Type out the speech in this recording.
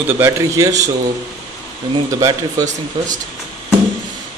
The battery here, so remove the battery first thing first.